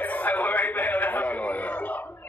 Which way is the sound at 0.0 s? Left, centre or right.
Left.